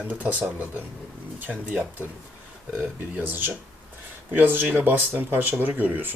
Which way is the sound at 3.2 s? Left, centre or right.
Right.